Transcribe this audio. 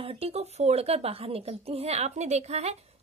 को फोड़कर बाहर निकलती हैं। आपने देखा है।